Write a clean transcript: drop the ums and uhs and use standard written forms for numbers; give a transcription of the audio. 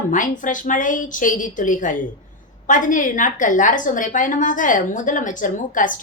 Mind fresh மழை செய்தி துளிகள். 17 நாட்கள் அரசுமுறை பயணமாக முதலமைச்சர் மு.க.